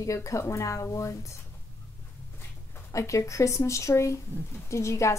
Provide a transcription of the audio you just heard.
You go cut one out of the woods? Like your Christmas tree? Mm-hmm. Did you guys